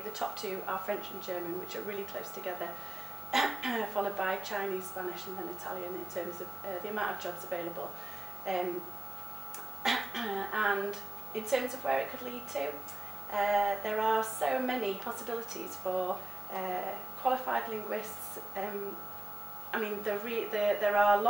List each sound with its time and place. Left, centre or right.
0.0 s a woman's voice: centre
9.8 s a woman's voice: centre